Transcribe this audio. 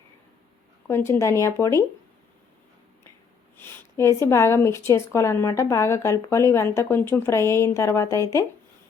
కొంచెం ధనియా పొడి వేసి బాగా మిక్స్ చేసుకోవాలన్నమాట. బాగా కలుపుకోవాలి. ఇవంతా కొంచెం ఫ్రై అయిన తర్వాత అయితే.